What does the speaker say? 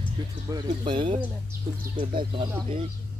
ยูทูบเบอร์ เพิ่งเปิดได้ 2 อาทิตย์เอง